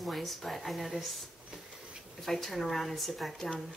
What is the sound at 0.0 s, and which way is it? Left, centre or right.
Speech, centre.